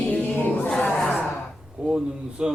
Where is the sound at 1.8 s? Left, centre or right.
Right.